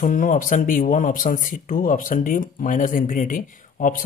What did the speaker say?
0, option B 1, option C 2, option D minus infinity. Option